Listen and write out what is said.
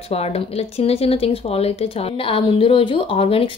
వాడడం, ఇలా చిన్న చిన్న థింగ్స్ ఫాలో అయితే చాలా. అండ్ ఆ ముందు రోజు ఆర్గానిక్.